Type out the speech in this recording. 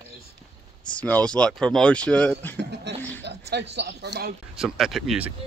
Smells like promotion. Tastes like promotion. Some epic music.